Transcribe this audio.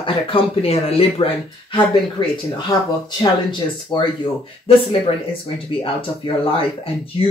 At a company and a Libran have been creating a havoc challenges for you. This Libran is going to be out of your life, and you